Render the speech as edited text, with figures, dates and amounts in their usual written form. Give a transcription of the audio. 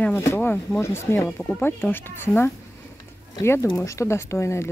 Прямо то можно смело покупать, потому что цена, я думаю, что достойная для